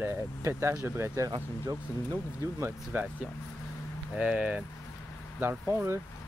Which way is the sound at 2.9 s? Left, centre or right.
Right.